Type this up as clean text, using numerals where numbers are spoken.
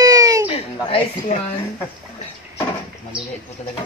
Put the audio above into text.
Nice one. Maliliit po talaga.